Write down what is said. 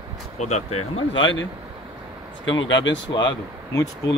Ou da terra, mas vai, né? Isso aqui é um lugar abençoado. Muitos pulam.